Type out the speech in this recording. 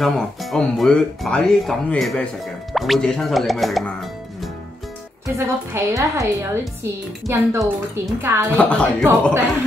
心喎，我唔會買呢啲咁嘅嘢俾你食嘅，我會自己親手整俾你食嘛。嗯。其實個皮咧係有啲似印度點咖喱嗰啲薄餅。